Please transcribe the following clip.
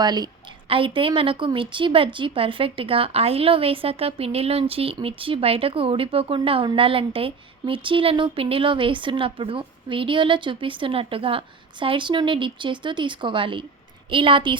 అయితే మనకు మిర్చి బజ్జీ పర్ఫెక్ట్గా ఆయిల్లో వేశాక పిండిలోంచి మిర్చి బయటకు ఊడిపోకుండా ఉండాలంటే మిర్చీలను పిండిలో వేస్తున్నప్పుడు వీడియోలో చూపిస్తున్నట్టుగా సైడ్స్ నుండి డిప్ చేస్తూ తీసుకోవాలి. ఇలా.